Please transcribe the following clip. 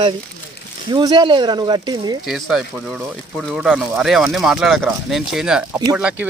అది యూజే లేదురా నువ్వు కట్టింది. చేస్తా ఇప్పుడు చూడు, ఇప్పుడు చూడరా నువ్వు. అరే అవన్నీ మాట్లాడకరా, నేను చేంజ్ అప్పటి లక్కీ.